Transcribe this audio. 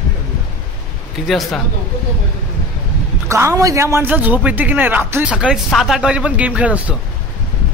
किती वाजता? का माहिती या माणसाला झोप येते की नाही. रात्री सकाळी 7-8 वाजे पण गेम खेळत असतो.